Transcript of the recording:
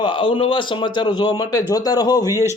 અવનવા સમાચારો જોવા માટે જોતા રહો વીએસ.